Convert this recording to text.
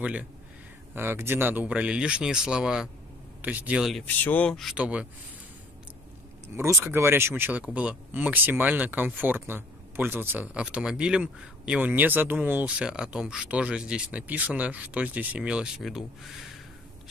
Где надо, убрали лишние слова. То есть делали все, чтобы русскоговорящему человеку было максимально комфортно пользоваться автомобилем, и он не задумывался о том, что же здесь написано, что здесь имелось в виду.